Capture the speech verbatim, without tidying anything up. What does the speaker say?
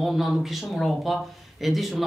Na nuk ishëm mrapa, e dishëm.